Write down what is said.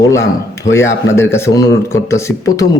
গোলাম হয়ে আপনাদের কাছে অনুরোধ করতেছি, প্রথম।